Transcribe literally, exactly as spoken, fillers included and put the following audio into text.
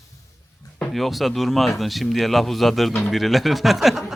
Yoksa durmazdın. Şimdiye laf uzatırdın birilerine.